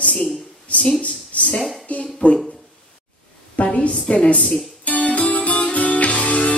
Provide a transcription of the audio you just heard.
5, 6, 7 i 8. París, Tennessee.